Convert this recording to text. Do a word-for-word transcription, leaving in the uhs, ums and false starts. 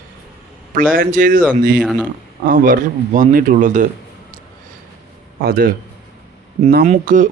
Plan ചെയ്ത് തന്നെയാണ് അവർ വന്നിട്ടുള്ളത്. അത് നമുക്ക്.